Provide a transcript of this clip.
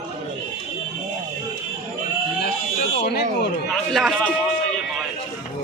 প্লাস্টিকটা তো অনেক বড়। প্লাস্টিক।